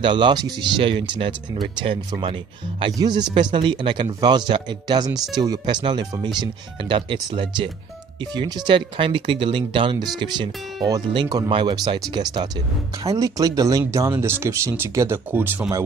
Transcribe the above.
That allows you to share your internet in return for money. I use this personally and I can vouch that it doesn't steal your personal information and that it's legit. If you're interested, kindly click the link down in the description or the link on my website to get started. Kindly click the link down in the description to get the codes for my